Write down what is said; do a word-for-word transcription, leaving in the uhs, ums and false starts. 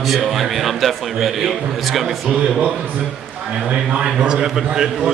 So, I mean, I'm definitely ready. It's gonna be fun. Evan, it was.